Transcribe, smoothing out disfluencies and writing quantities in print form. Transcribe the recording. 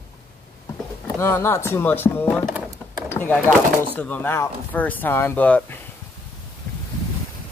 No, not too much more. I think I got most of them out the first time, but.